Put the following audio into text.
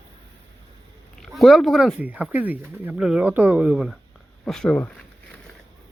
কই অল্প করে আনছি, হাফ কেজি। আপনার অত হইব না, কষ্ট হইব না।